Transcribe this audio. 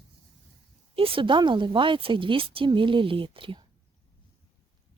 І сюди наливаю цих 200 мл.